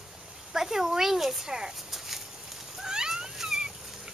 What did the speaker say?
But the wing is hurt.